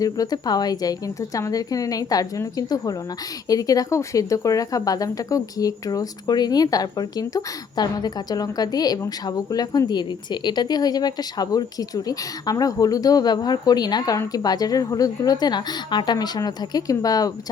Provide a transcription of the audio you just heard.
মন্দিরগুলোতে পাওয়াই যায়, কিন্তু হচ্ছে আমাদের এখানে নেই, তার জন্য কিন্তু হলো না। এদিকে দেখো সেদ্ধ করে রাখা বাদামটাকেও ঘি একটু রোস্ট করে নিয়ে তারপর কিন্তু তার মধ্যে কাঁচা লঙ্কা দিয়ে এবং সাবুগুলো এখন দিয়ে দিচ্ছে। এটা দিয়ে হয়ে যাবে একটা সাবুর খিচুড়ি। আমরা হলুদও ব্যবহার করি না, কারণ কি বাজারের হলুদগুলোতে না আটা মেশানো থাকে কিংবা।